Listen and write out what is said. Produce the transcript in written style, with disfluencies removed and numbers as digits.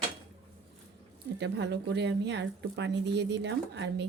এটা ভালো করে আমি আর একটু পানি দিয়ে দিলাম আর।